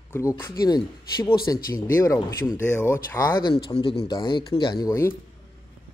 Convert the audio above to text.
그리고 크기는 15cm 내외라고 보시면 돼요. 작은 참조기입니다. 큰 게 아니고.